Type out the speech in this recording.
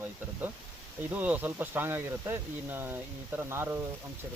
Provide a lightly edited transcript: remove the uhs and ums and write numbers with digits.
ಈ ಥರದ್ದು. ಇದು ಸ್ವಲ್ಪ ಸ್ಟ್ರಾಂಗ್ ಆಗಿರುತ್ತೆ. ಈ ಥರ ನಾರು ಅಂಶ.